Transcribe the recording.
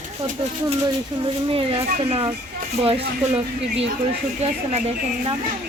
কত সুন্দরী সুন্দরী মেয়েরা আছে না, বয়স্ক লোককে বিয়ে করে সুখী আছে না, দেখেন না।